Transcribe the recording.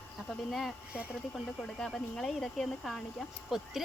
അപ്പോൾ പിന്നെ ക്ഷേത്രത്തിൽ കൊണ്ട് കൊടുക്കാം. അപ്പോൾ നിങ്ങളെ ഇതൊക്കെ ഒന്ന് കാണിക്കാം. ഒത്തിരി.